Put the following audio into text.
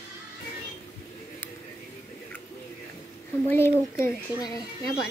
Boleh buka, tengok ni. Nampak?